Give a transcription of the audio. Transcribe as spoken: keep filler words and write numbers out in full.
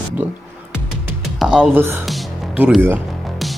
Ha, aldık, duruyor.